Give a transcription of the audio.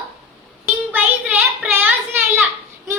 ಹಿಂಗ್ ಬೈದ್ರೆ ಪ್ರಯೋಜನ ಇಲ್ಲ.